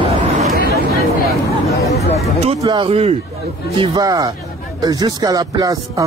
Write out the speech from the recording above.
Toute la rue qui va jusqu'à la place.